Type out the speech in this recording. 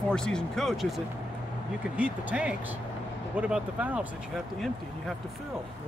Four-season coach is that you can heat the tanks, but what about the valves that you have to empty and you have to fill?